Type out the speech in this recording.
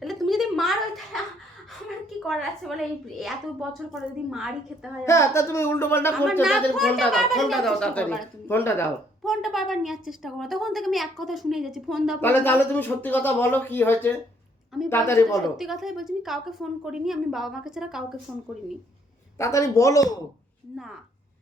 তাহলে তুমি যদি মারো তাহলে আমার কি করার আছে বলে? এই এত বছর পরে যদি মারই খেতে হয়। হ্যাঁ, তা তুমি উল্টো পাল্টা করছো। আমার না, ফোনটা তাড়াতাড়ি ফোনটা দাও, ফোনটা দাও, বারবার নেওয়ার চেষ্টা তাড়াতাড়ি করবা না তুমি। ফোনটা দাও। ফোনটা বারবার নেওয়ার চেষ্টা করবো, তখন থেকে আমি এক কথা শুনেই যাচ্ছি, ফোন দাও, ফোন দাও। তাহলে তাহলে তুমি সত্যি কথা বলো কি হয়েছে। তাড়াতাড়ি আমি বলছি তো, বলো। সত্যি কথাই বলছি, আমি কাউকে ফোন করিনি, আমি বাবা মাকে ছাড়া কাউকে ফোন করিনি। তাড়াতাড়ি বলো। না।